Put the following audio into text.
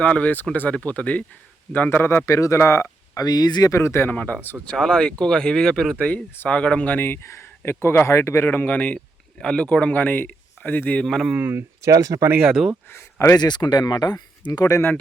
విత్తనాలు వేసుకుంటే సరిపోతుంది. దాని తర్వాత పెరుగుదల అవి ఈజీగా పెరుగుతాయి అన్నమాట. సో చాలా ఎక్కువగా హెవీగా పెరుగుతాయి. సాగడం కానీ, ఎక్కువగా హైట్ పెరగడం కానీ, అల్లుకోవడం కానీ అది మనం చేయాల్సిన పని కాదు, అవే చేసుకుంటాయి అన్నమాట. ఇంకోటి ఏంటంటే.